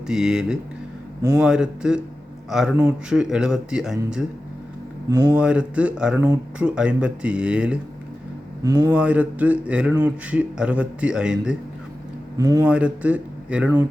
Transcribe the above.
7, 3675, 3657, 3765, 3700.